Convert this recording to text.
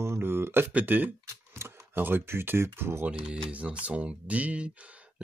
Le FPT, réputé pour les incendies.